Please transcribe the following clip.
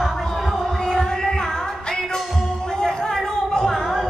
มาช่วยลูกพอดีเลยป้าป๋า ไอ้หนู มันจะฆ่าลูกป้าป๋า